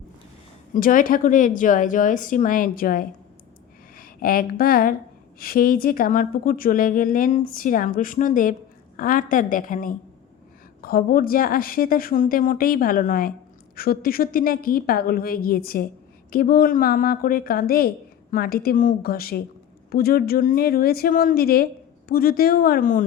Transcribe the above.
জয় ঠাকুরের জয়, জয় শ্রী মায়ের জয়। একবার সেই যে কামারপুকুর চলে গেলেন শ্রী রামকৃষ্ণদেব, আর তার দেখা নেই। খবর যা আসে তা শুনতে মোটেই ভালো নয়। সত্যি সত্যি নাকি পাগল হয়ে গিয়েছে। কেবল মা মা করে কাঁদে, মাটিতে মুখ ঘষে। পুজোর জন্যে রয়েছে মন্দিরে, পুজোতেও আর মন।